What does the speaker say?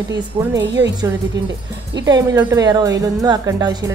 Teaspoon നെയ്യ് ഒഴിച്ചു കൊടുത്തിട്ടുണ്ട്. ഈ ടൈമിലോട്ട് വേറെ ഓയിലൊന്നും ആക്കേണ്ട ആവശ്യമില്ല.